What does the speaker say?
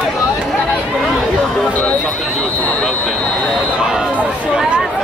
Something to do with the remote then. You gotta check.